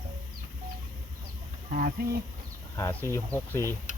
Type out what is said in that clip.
54 54 64